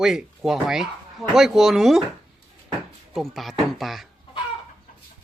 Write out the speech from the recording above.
อ้ยขัวหอยโอ้ยขัวหนู ต้มปลาต้มปลา